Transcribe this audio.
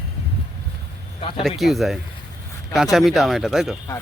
এটা কি যায়? কাঁচা মিঠা আম এটা, তাই তো? হ্যাঁ।